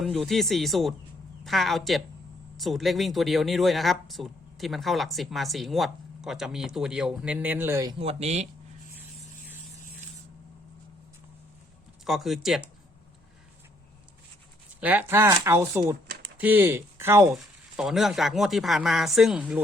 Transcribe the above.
อยู่ที่ 4 สูตร ถ้าเอา 7 สูตรเลขวิ่งตัวเดียวนี่ด้วยนะครับ สูตรที่มันเข้าหลัก 10 มา 4 งวด ก็จะมีตัวเดียวเน้นๆเลยงวดนี้ ก็คือ 7 และถ้าเอาสูตรที่เข้าต่อเนื่องจากงวดที่ผ่านมาซึ่งหลุด